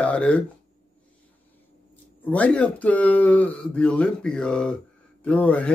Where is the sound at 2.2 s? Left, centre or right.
Centre.